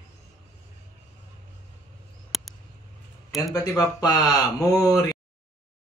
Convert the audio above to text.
Ganpati Bappa Morya.